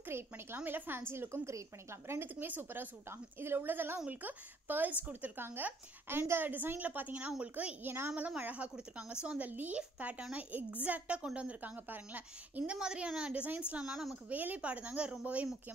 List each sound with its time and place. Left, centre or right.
0.1 s a woman's voice: right
2.3 s a woman's voice: right
5.4 s a woman's voice: right; by 7.7 s centre
7.8 s a woman's voice: right
8.4 s a woman's voice: right
12.7 s a woman's voice: centre